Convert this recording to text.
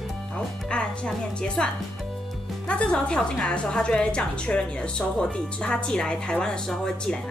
好，按下面结算。那这时候跳进来的时候，它就会叫你确认你的收货地址。它寄来台湾的时候会寄来哪？